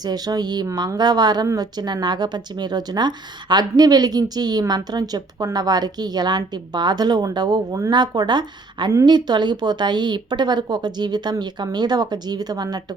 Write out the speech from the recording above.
విశేషం. ఈ మంగళవారం వచ్చిన నాగపంచమి రోజున అగ్ని వెలిగించి ఈ మంత్రం చెప్పుకున్న వారికి ఎలాంటి బాధలు ఉండవు. ఉన్నా కూడా అన్నీ తొలగిపోతాయి. ఇప్పటి వరకు ఒక జీవితం, ఇక మీద ఒక జీవితం అన్నట్టు.